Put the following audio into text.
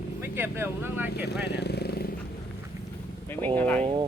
ไม่เก็บเลยผมนั่งไล่เก็บให้เนี่ย ไปวิ่งอะไร โอ้